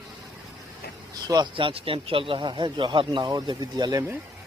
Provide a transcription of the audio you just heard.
स्वास्थ्य जांच कैंप चल रहा है जवाहर नवोदय विद्यालय में।